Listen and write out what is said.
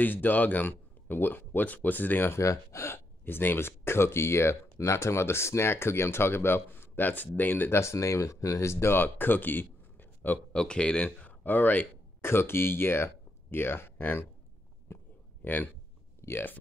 Dog, what's his name? I forgot. His name is Cookie. Yeah, I'm not talking about the snack cookie. I'm talking about that's the name of his dog, Cookie. Oh, okay then. All right, Cookie. Yeah, and yeah.